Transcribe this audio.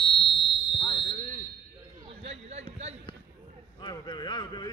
Ajde, Beli. Zadnji, zadnji, zadnji. Ajmo, Beli, ajmo, Beli.